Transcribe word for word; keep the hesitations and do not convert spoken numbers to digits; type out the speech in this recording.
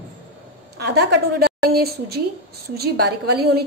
आधा कटोरी डालेंगे सूजी। सूजी बारीक वाली होनी।